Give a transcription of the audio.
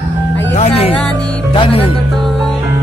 Ahí está Dani, Dani, preparando todo.